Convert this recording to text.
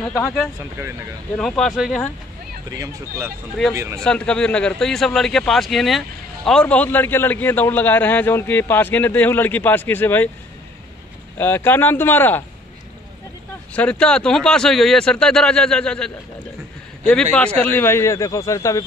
कहाँ के? संत कबीर नगर। इन्हों पास हो गए हैं। प्रियम शुक्ला, प्रियम संत कबीर नगर। तो ये सब लड़के पास किए हैं और बहुत लड़के लड़कियां दौड़ लगा रहे हैं जो उनकी पास किए हैं। देहू लड़की पास की से भाई। क्या नाम तुम्हारा? सरिता। तुम पास हो गई। ये सरिता इधर आ जा, जा, जा, जा, जा, जा। ये भी पास कर ली भाई। ये देखो सरिता भी।